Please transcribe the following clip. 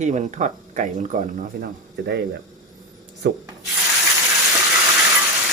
ที่มันทอดไก่มันก่อนเนาะพี่น้องจะได้แบบ สุก